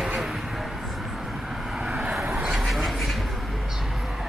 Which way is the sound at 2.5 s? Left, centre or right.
Centre.